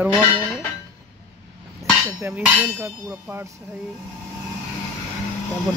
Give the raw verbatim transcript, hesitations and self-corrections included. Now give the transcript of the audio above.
में है, देख सकते हैं इंजन का पूरा पार्ट्स है ये। यहाँ पर।